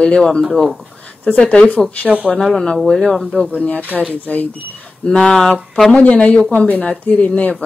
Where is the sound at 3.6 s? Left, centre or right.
Left.